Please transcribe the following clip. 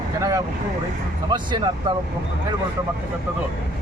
ಚೆನ್ನಾಗಾಗಬೇಕು, ರೈತರ ಸಮಸ್ಯೆಯನ್ನು ಅರ್ಥ ಆಗಬೇಕು ಅಂತ ಹೇಳಿ ಹೋರಾಟ ಮಾಡ್ತಕ್ಕಂಥದ್ದು.